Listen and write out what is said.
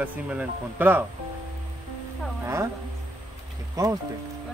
Así me la encontraba. Está bueno, ¿Ah? Que conste.